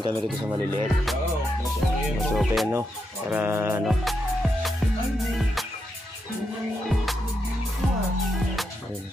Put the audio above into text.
Kami dito sa maliliit. Oo, mas okay. Mas okay, no? Para ano. Ayun.